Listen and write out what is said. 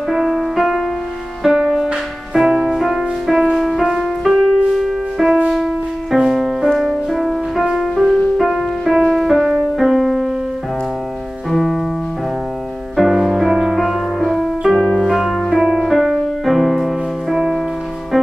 (no speech)